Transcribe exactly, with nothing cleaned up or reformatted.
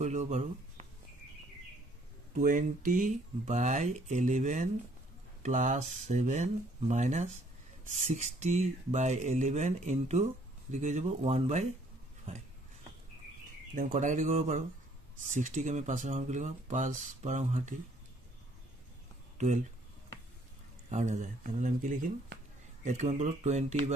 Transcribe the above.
কৰি ল'ব পাৰোঁ twenty by eleven plus seven minus sixty by eleven into এইটো কি হৈ যাব ওৱান বাই ফাইভ। এতিয়া আমি কটাকটি কৰিব পাৰোঁ। ছিক্সটিক আমি পাঁচৰ হৰণ কৰিব, পাঁচ বাৰ ষাঠি, টুৱেল্ভ, আৰু নাযায়। তেনেহ'লে আমি কি লিখিম? ইয়াত কিমান পালোঁ? টুৱেণ্টি।